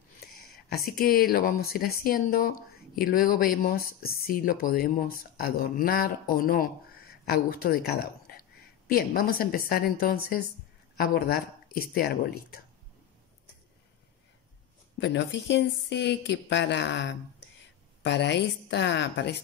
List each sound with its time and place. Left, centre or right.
0.7 s speech: left
15.0 s speech: left